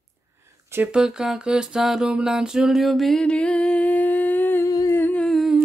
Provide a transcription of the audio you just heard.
Ce păcat că s-a rupt lanțul iubirii.